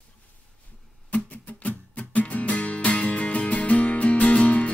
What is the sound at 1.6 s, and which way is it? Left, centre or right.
Music, left.